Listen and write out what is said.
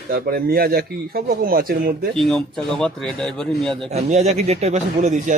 তারপরে মিয়াজাকি, সব রকম মাছের মধ্যে। King of Chakapat, red ivory, Miyazaki. Miyazaki রেটটা পাশে বলে দিয়েছি।